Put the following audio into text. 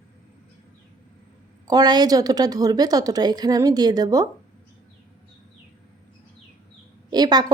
কড়াইয়ে যতটা ধরবে ততটা এখানে আমি দিয়ে দেব। এই।